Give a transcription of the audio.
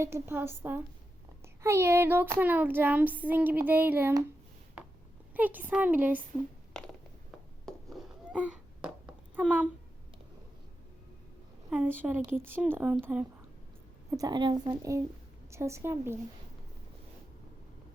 Pasta. Hayır, 90 alacağım. Sizin gibi değilim. Peki, sen bilirsin. Tamam. Ben de şöyle geçeyim de ön tarafa. Hadi aranızdan en çalışkan benim.